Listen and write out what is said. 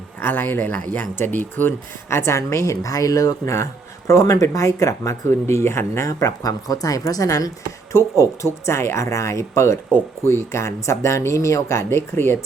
อะไรหลาย ๆ อย่างจะดีขึ้น อาจารย์ไม่เห็นไพ่เลิกนะ เพราะว่ามันเป็นไพ่กลับมาคืนดีหันหน้าปรับความเข้าใจ เพราะฉะนั้นทุกอกทุกใจอะไรเปิดอกคุยกัน สัปดาห์นี้มีโอกาสได้เคลียร์